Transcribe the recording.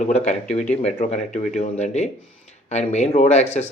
కూడా connectivity, metro connectivity ఉందండి. And main road access.